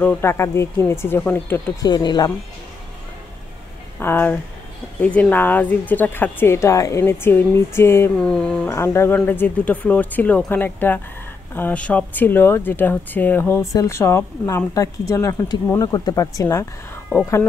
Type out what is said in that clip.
টাকা দিয়ে কিনেছি যখন একটু একটু খেয়ে নিলাম। আর এই যে নাজিব যেটা খাচ্ছে এটা এনেছি ওই নিচে আন্ডারগ্রাউন্ডে যে দুটো ফ্লোর ছিল ওখানে একটা শপ ছিল, যেটা হচ্ছে হোলসেল শপ, নামটা কি যেন এখন ঠিক মনে করতে পারছি না। ওখানে।